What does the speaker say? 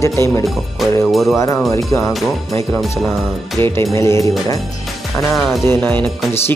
Time எடுக்கும், ஒரு வாரம் வரைக்கும் ஆகும் மைக்ரோவாம்ஸ் எல்லாம் கிரேட் ஆகி மேலே ஏறி வர. ஆனால் அது நான் எனக்கு கொஞ்சம்.